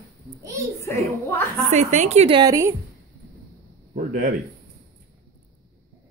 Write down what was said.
Say wow. Say thank you, Daddy. Where Daddy?